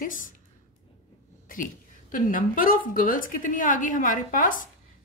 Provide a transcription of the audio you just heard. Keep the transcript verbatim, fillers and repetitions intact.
Is three. तो number of girls कितनी आ गई हमारे पास?